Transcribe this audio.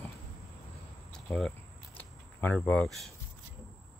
But $100.